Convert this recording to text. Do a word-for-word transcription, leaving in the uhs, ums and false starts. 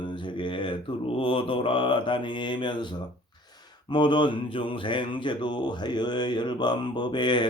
세계 두루 돌아다니면서 모든 중생 제도하여 열반법에.